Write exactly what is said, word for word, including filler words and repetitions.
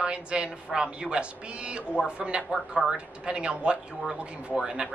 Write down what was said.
Lines in from U S B or from network card, depending on what you're looking for in that.